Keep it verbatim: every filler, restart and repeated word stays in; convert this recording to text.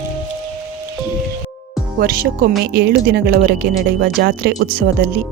ವರ್ಷಕ್ಕೊಮ್ಮೆ ಏಳು ದಿನಗಳವರೆಗೆ ನಡೆಯುವ ಜಾತ್ರೆ ಉತ್ಸವದಲ್ಲಿ.